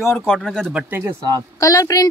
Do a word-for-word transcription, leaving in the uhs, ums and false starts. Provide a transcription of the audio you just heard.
Pure cotton के दुपट्टे के साथ। Colour print.